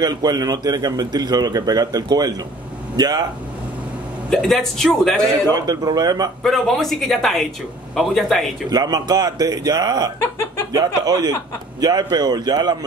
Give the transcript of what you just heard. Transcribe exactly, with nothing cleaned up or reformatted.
El cuerno, no tiene que mentir sobre que pegaste el cuerno. Ya. Th- That's true. That's true. Resuelto el problema. Pero vamos a decir que ya está hecho. Vamos, ya está hecho. La macate, ya. Ya está, oye, ya es peor. Ya la,